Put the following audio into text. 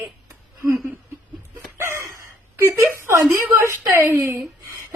किती फनी गोष्ट आहे ही.